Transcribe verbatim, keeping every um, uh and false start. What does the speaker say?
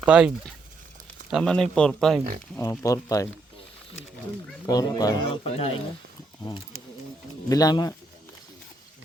Five. Tama na yung four five. Oh, four five. four five. Oh. Bilang mo.